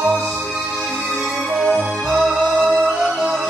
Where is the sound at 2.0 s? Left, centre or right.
Centre.